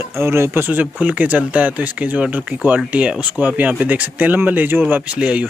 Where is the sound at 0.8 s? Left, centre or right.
Right.